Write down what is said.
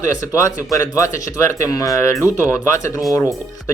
Ситуацію перед 24 лютого 2022 року.